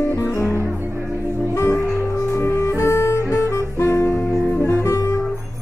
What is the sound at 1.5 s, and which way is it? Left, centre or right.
Music, left.